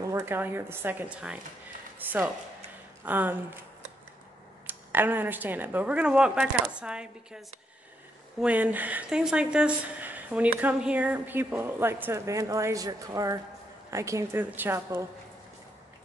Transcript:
Work out here the second time. So, I don't understand it, but we're going to walk back outside because when things like this, when you come here, people like to vandalize your car. I came through the chapel.